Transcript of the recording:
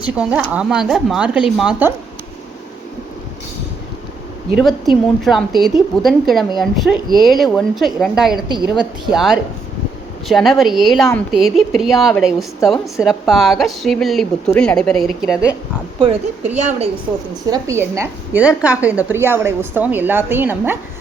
வச்சுக்கோங்க. ஆமாங்க, மார்கழி மாதம் 23ஆம் தேதி புதன்கிழமை அன்று 7/1/2026 ஜனவரி 7ஆம் தேதி பிரியாவிடை உற்சவம் சிறப்பாக ஸ்ரீவில்லிபுத்தூரில் நடைபெற இருக்கிறது. அப்பொழுது பிரியாவிடை உற்சவத்தின் சிறப்பு என்ன, எதற்காக இந்த பிரியாவிடை உற்சவம், எல்லாத்தையும் நம்ம